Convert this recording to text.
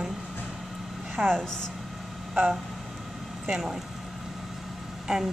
Has a family. And.